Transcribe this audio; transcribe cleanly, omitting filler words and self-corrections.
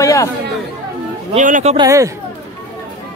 भैया, ये वाला कपड़ा है।